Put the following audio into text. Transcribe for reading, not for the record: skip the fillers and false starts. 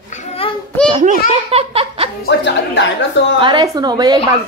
और चालू डायनासोर। अरे सुनो भाई एक बात।